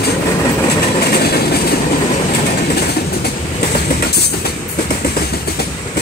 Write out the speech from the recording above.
(no speech)